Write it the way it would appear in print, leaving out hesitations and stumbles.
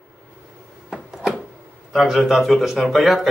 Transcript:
Также эта отверточная рукоятка.